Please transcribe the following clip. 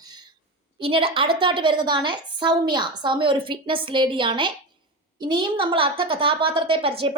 പിന്നീട് അടുത്തായിട്ട് വരുന്നതാണ് സൗമ്യ. സൗമ്യ ഒരു ഫിറ്റ്നസ് ലേഡിയാണ്. ഇനിയും നമ്മൾ അടുത്ത കഥാപാത്രത്തെ.